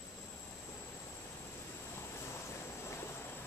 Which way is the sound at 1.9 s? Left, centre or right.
Left.